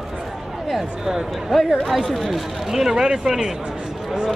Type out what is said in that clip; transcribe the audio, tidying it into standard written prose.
Yes, perfect. Right here, eyes here, please. Luna, right in front of you.